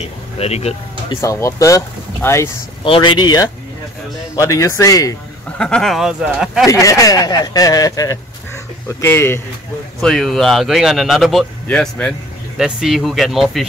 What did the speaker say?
Very good. These are water, ice already, yeah? What do you say? Yeah. Okay. So you are going on another boat? Yes, man. Let's see who get more fish.